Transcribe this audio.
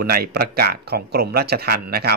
ในประกาศของกรมราชทัณฑ์นะครับ